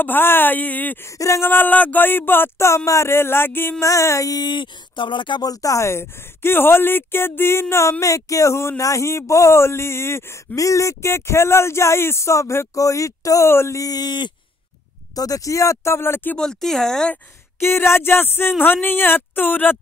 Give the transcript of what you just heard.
भाई, रंगवा लगई त मारे लागी माई। तब लड़का बोलता है कि होली के दिन में केहू नहीं बोली, मिल के खेलल जाई सब कोई टोली। तो देखिए तब लड़की बोलती है कि राजा सिंघनिया तुरत।